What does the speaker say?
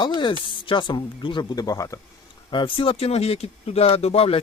Але з часом дуже буде багато. Всі лаптяногі, які туди додавлять,